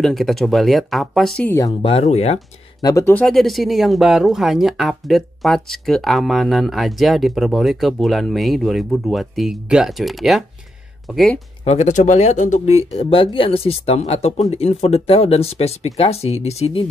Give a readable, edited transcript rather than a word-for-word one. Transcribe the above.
Dan kita coba lihat apa sih yang baru ya. Nah, betul saja di sini yang baru hanya update patch keamanan aja, diperbarui ke bulan Mei 2023 cuy ya. Oke, kalau kita coba lihat untuk di bagian sistem ataupun di info detail dan spesifikasi, di sini.